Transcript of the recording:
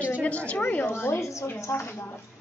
Doing a tutorial on it. Boys is what I'm talking about.